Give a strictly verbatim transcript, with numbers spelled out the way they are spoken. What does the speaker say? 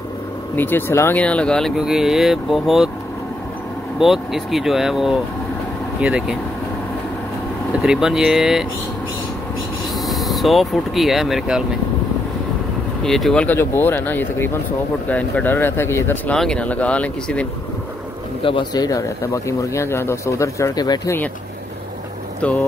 नीचे छलांग ही ना लगा लें, क्योंकि ये बहुत बहुत इसकी जो है वो, ये देखें तकरीबन ये सौ फुट की है मेरे ख्याल में। ये ट्यूबवेल का जो बोर है ना, ये तकरीबन सौ फुट का है। इनका डर रहता है कि ये इधर छलांग ही ना लगा लें किसी दिन, इनका बस यही डर रहता है। बाकी मुर्गियाँ जो हैं दोस्तों उधर चढ़ के बैठी हुई हैं। तो।